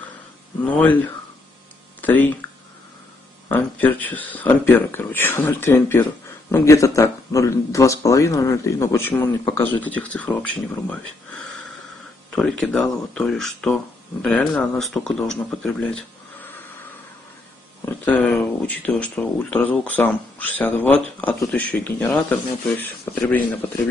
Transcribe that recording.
0,3 ампера, короче, 0,3 ампера. Ну, где-то так, 0,2,5, 0,3, но почему он не показывает этих цифр, вообще не врубаюсь. То ли кидалово, то ли что. Реально она столько должна потреблять. Это учитывая, что ультразвук сам 60 ватт, а тут еще и генератор, ну то есть потребление на потребление.